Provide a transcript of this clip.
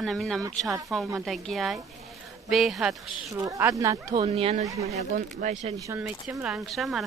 Ҳамин намуд шарфа омадагиай, беҳад хушрӯ, однотонный. Анозма ягон вайша нишон метиҳем, рангша.